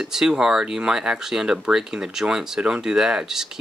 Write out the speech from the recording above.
Too hard, you might actually end up breaking the joint, so don't do that. Just